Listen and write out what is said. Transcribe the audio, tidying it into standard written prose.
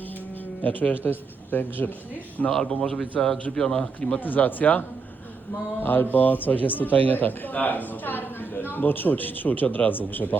Ja czuję, że to jest ten grzyb. No albo może być zagrzybiona klimatyzacja, albo coś jest tutaj nie tak. Tak, no to widać. Bo czuć od razu grzyba.